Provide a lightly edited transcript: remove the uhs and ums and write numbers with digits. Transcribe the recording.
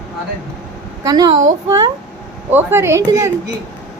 కానీ ఆఫర్ ఏంటిది అది?